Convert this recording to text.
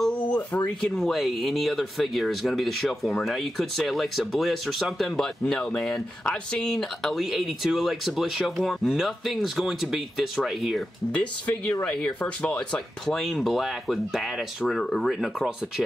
freaking way any other figure is going to be the shelf warmer. Now, you could say Alexa Bliss or something, but no, man. I've seen Elite 82 Alexa Bliss shelf warmer. Nothing's going to beat this right here. This figure right here, first of all, it's like plain black with baddest written across the chest.